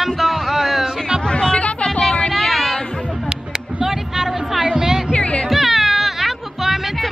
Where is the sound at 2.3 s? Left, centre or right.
Centre.